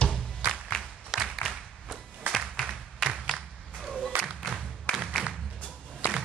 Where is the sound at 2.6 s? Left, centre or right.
Left.